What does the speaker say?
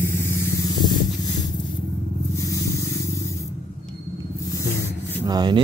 Nah, ini.